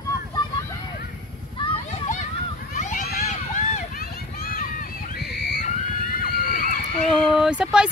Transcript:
Oh, isa pa.